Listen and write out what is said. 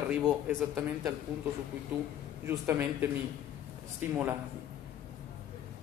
Arrivo esattamente al punto su cui tu giustamente mi stimolavi.